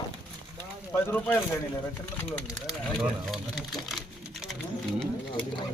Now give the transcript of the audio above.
10 రూపాయలు కానీ లేదా చిన్న పిల్లలు కదా.